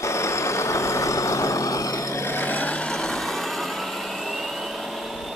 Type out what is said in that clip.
(no speech)